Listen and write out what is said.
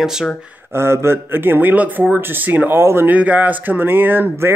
Answer. But again, we look forward to seeing all the new guys coming in.